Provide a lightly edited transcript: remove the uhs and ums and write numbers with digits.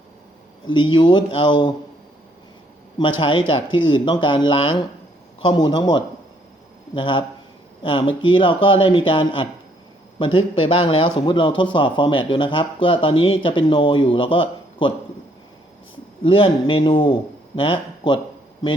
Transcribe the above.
Reuse เอามาใช้จากที่อื่นต้องการล้างข้อมูลทั้งหมดนะครับเมื่อกี้เราก็ได้มีการอัดบันทึกไปบ้างแล้ว สมมุติเราทดสอบ format ดูนะครับ ก็ตอนนี้จะเป็น no อยู่เราก็กดเลื่อนเมนูนะกดเม